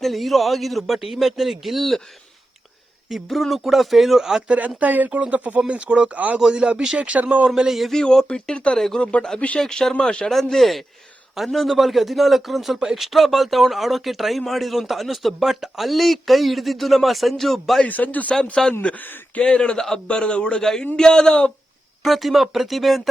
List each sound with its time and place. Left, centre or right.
0.0 s a man's voice: centre
3.2 s a man's voice: centre
4.4 s speech: right
6.5 s speech: centre
7.5 s speech: centre
7.9 s speech: centre
10.3 s a man's voice: centre
17.8 s speech: left
18.9 s speech: centre
20.6 s speech: centre
22.0 s a man's voice: centre